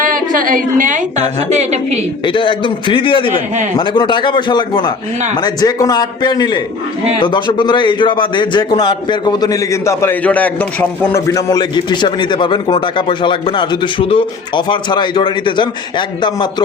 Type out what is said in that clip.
নেয় তার সাথে এটা ফ্রি। এটা একদম ফ্রি দিয়ে দিবেন? হ্যাঁ। মানে কোনো টাকা পয়সা লাগবে না? না। মানে যে কোনো 8 পেয়ার নিলে। হ্যাঁ। তো দর্শক বন্ধুরা, এই জোড়া বাদে যে কোনো 8 পেয়ার কবুতর নিলে কিন্তু আপনারা এই জোড়া একদম সম্পূর্ণ বিনামূল্যে গিফট হিসাবে নিতে পারবেন, কোনো টাকা পয়সা লাগবে না। আর যদি শুধু অফার ছাড়া এই জোড়া নিতে চান, একদম মাত্র।